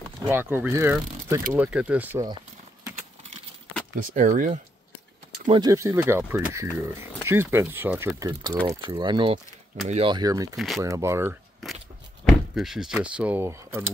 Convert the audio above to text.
Walk over here, take a look at this area. Come on, Gypsy, look how pretty she is. She's been such a good girl too. I know y'all hear me complain about her because she's just so